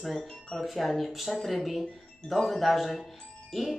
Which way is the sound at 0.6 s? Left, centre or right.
Centre.